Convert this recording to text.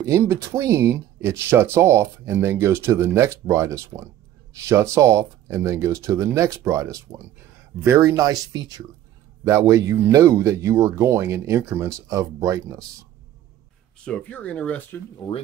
In between, it shuts off and then goes to the next brightest one. Shuts off and then goes to the next brightest one. Very nice feature. That way you know that you are going in increments of brightness. So if you're interested or in